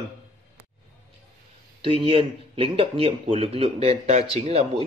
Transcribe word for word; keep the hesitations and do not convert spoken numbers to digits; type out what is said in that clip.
Tuy nhiên, lính đặc nhiệm của lực lượng Delta chính là mũi.